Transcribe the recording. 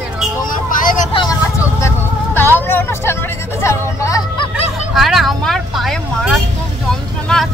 তোমার পায়ে ব্যথা, আমার চোখ দেখো, তাও আমরা অনুষ্ঠান বাড়ি যেতে ছাড়বো না। আর আমার পায়ে মারাত্মক যন্ত্রণা।